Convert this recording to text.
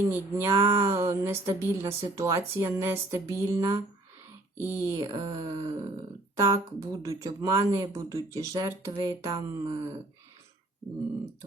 Дня нестабільна ситуація, нестабільна. І так, будуть обмани, будуть жертви там.